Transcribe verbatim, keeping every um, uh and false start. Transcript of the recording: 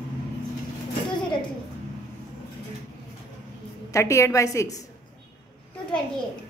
Two zero three. Thirty eight by six. Two twenty eight.